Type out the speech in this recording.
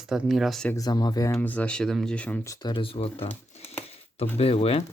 Ostatni raz jak zamawiałem za 74 zł to były.